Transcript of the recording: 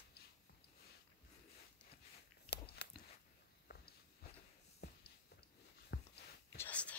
Just